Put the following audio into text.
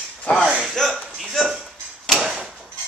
Sorry. He's up. He's up.